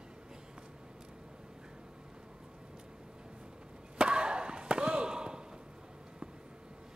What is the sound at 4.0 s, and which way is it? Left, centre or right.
Slam, right.